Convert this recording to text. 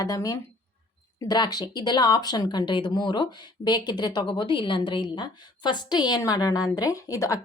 ಬಾದಾಮಿ, ದ್ರಾಕ್ಷಿ ಇದೆಲ್ಲ ಆಪ್ಷನ್ ಕಣ್ರಿ. ಇದು ಮೂರು ಬೇಕಿದ್ದರೆ ತೊಗೋಬೋದು, ಇಲ್ಲಾಂದರೆ ಇಲ್ಲ. ಫಸ್ಟ್ ಏನು ಮಾಡೋಣ ಅಂದರೆ ಇದು.